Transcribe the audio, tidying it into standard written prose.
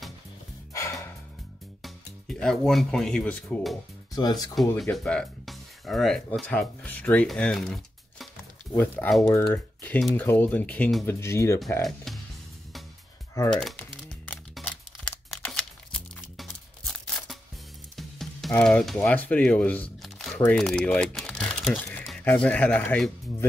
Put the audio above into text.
At one point he was cool, so that's cool to get that. Alright, let's hop straight in with our King Cold and King Vegeta pack. Alright. The last video was crazy, like, haven't had a hype